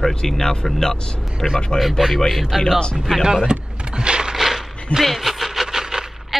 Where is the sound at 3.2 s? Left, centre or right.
Centre.